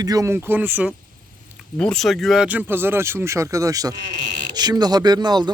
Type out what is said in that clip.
Videomun konusu Bursa Güvercin Pazarı açılmış arkadaşlar. Şimdi haberini aldım.